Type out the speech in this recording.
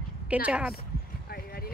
Good job. All right, you ready?